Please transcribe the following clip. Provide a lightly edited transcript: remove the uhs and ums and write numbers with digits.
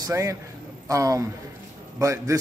Saying. But this.